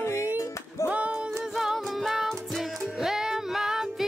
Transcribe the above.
Moses on the mountain, let my